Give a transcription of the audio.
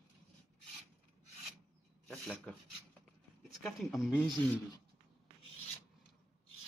That's lekker. It's cutting amazingly.